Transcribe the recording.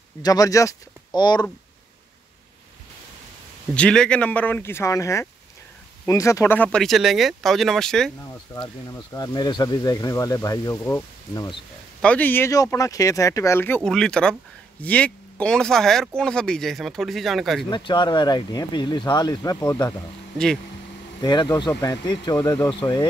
ज़बरदस्त और ज़िले के नंबर 1 किसान हैं, उनसे थोड़ा सा परिचय लेंगे। ताऊ जी नमस्ते। नमस्कार जी, नमस्कार। मेरे सभी देखने वाले भाइयों को नमस्कार। ताऊ जी, ये जो अपना खेत है ट्वेल्व के उरली तरफ, ये कौन सा है और कौन सा बीज है, इसमें थोड़ी सी जानकारी। इसमें 4 वैरायटी हैं। पिछले साल इसमें पौधा था जी, 13-235, 14-201।